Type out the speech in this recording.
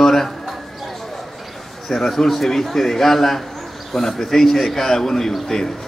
Ahora, Serrazul se viste de gala con la presencia de cada uno de ustedes.